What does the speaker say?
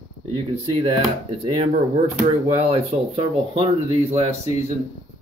You can see that. It's amber, works very well. I sold several hundred of these last season.